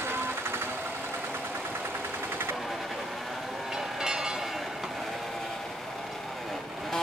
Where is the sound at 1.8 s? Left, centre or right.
Right.